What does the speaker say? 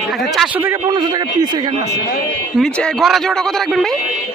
আচ্ছা, 400 থেকে 1500 টাকা পিস এখানে আছে। নিচে গড়া জোড়াটা কত রাখবেন ভাই?